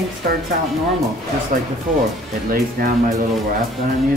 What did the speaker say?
It starts out normal, just like before. It lays down my little raft onion.